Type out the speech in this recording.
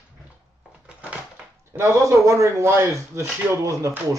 And I was also wondering why the shield wasn't a full